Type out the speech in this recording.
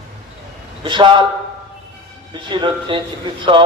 বিশাল মিছিল হচ্ছে, চিকিৎসক।